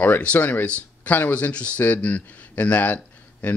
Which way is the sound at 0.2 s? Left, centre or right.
Left.